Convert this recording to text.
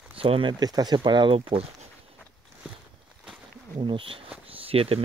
Solamente está separado por unos 7